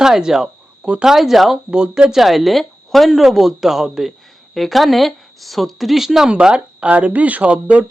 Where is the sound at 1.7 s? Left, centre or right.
Centre.